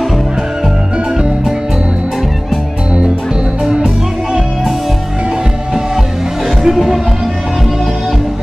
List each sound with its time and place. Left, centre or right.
1.1 s music: right
6.6 s music: centre